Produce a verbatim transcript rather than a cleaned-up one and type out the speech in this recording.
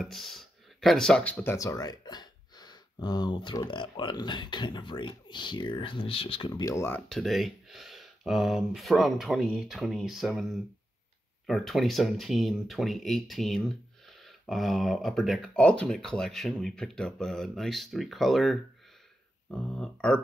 That's kind of sucks, but that's all right. Uh, we'll throw that one kind of right here. There's just gonna be a lot today. Um, from twenty twenty-seven or twenty seventeen, twenty eighteen, uh, Upper Deck Ultimate Collection, we picked up a nice three-color, uh, R.